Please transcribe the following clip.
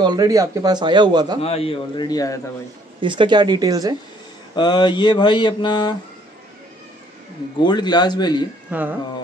Already आपके पास आया हुआ था। हाँ, ये ऑलरेडी आया था भाई। इसका क्या डिटेल्स है? ये भाई अपना gold glass bell है। हाँ।